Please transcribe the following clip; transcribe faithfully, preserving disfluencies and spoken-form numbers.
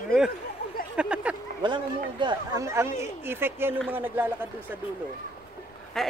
Walang umuuga. Ang, ang effect yan ng mga naglalakad dun sa dulo. Ay,